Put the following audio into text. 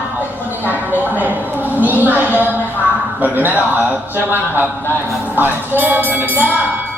เป็นคนยังอยากอยู่ในตำแหน่งนี้ไหมเริ่มไหมคะ แบบนี้แน่นอนครับ เชื่อมั่นครับได้ครับ ไม่ เริ่มเริ่ม